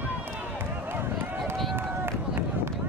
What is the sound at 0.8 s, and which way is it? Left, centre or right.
Run, right.